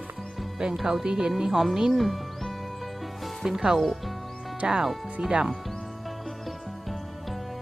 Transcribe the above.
แปลงเขาที่เห็นนี่หอมนิ่น เป็นเขา เจ้าสีดำ